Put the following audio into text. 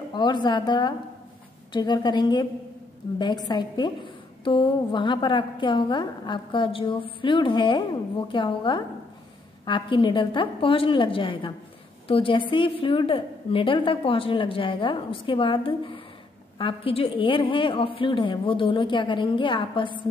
और ज़्यादा ट्रिगर करेंगे बैक साइड पे, तो वहाँ पर आपको क्या होगा, आपका जो फ्लूइड है वो क्या होगा, आपकी निडल तक पहुँचने लग जाएगा। तो जैसे ही फ्लूइड निडल तक पहुँचने लग जाएगा, उसके बाद आपकी जो एयर है और फ्लूइड है वो दोनों क्या करेंगे, आपस।